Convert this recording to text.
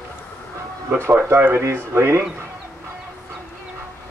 Looks like David is leading.